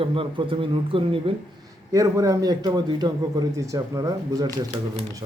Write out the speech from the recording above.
আপনারা প্রথমে নোট করে নেবেন। এরপরে আমি একটা বা দুইটা অঙ্ক করে দিচ্ছি, আপনারা বোঝার চেষ্টা করবেন।